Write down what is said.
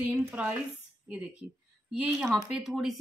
Same price. ये देखिए, ये यहाँ पे थोड़ी सी।